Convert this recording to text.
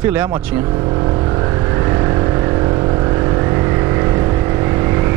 Filé a motinha.